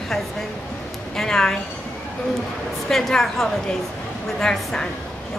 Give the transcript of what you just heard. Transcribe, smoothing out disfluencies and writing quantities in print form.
Husband and I spent our holidays with our son.